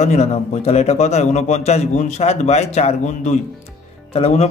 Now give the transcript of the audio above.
99। তাহলে এটা কত হয়? 49 গুণ 7 বাই 4 গুণ 2। তাহলে।